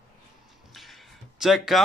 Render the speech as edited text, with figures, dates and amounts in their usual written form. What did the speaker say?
Check.